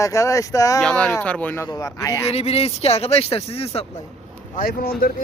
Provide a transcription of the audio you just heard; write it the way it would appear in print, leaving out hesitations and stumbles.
Arkadaşlar. Yalar yutar boynuna dolar. Biri yeni biri eski arkadaşlar, siz hesaplayın. iPhone 14.